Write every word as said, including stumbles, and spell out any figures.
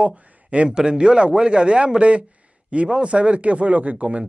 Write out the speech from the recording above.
Emprendió la huelga de hambre y vamos a ver qué fue lo que comentó.